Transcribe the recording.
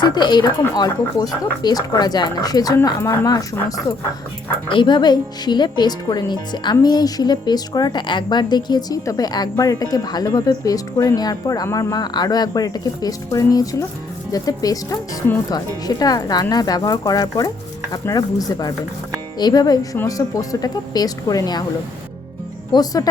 এইরকম অল্প পোস্ত পেস্ট করা যায় না, সেজন্য আমার মা সমস্ত এইভাবেই শিলে পেস্ট করে নিচ্ছে। আমি এই শিলে পেস্ট করাটা একবার দেখিয়েছি, তবে একবার এটাকে ভালোভাবে পেস্ট করে নেওয়ার পর আমার মা আরও একবার এটাকে পেস্ট করে নিয়েছিল যাতে পেস্টটা স্মুথ হয়। সেটা রান্নায় ব্যবহার করার পরে আপনারা বুঝতে পারবেন। এইভাবেই সমস্ত পোস্তটাকে পেস্ট করে নেওয়া হলো। পোস্তটা।